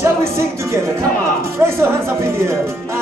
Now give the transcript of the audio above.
Shall we sing together? Come on, raise your hands up in the air.